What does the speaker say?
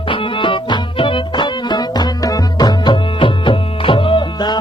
دا.